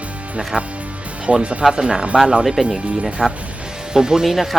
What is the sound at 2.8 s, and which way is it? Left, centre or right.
Speech, right.